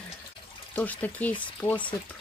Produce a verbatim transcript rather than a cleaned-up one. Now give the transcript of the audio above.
Тож такий спосіб.